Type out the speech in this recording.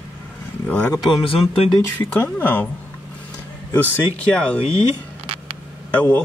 Galera, pelo menos eu não tô identificando não. Eu sei que ali é o